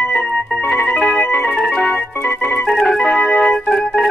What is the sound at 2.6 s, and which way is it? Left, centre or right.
Organ, centre.